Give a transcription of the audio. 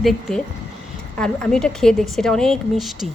দেখতে। আর আমি এটা খেয়ে দেখছি, এটা অনেক মিষ্টি।